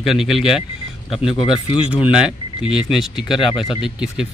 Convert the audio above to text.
Sticker निकल गया है और अपने को अगर फ्यूज़ ढूंढना है तो ये इसमें स्टिकर है, आप ऐसा देख के इसके।